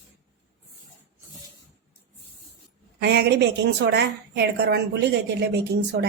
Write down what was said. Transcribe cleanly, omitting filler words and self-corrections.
અહીંયા આગળ baking soda add કરવાનું ભૂલી ગઈ હતી, એટલે બેકિંગ સોડા.